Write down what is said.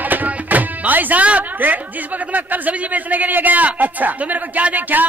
भाई साहब, के? जिस वक्त मैं कल सब्जी बेचने के लिए गया, अच्छा। तो मेरे को क्या देखा?